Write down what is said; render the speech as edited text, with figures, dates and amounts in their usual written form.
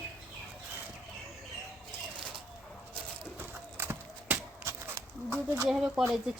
ভিডিওতে যেভাবে করে যে।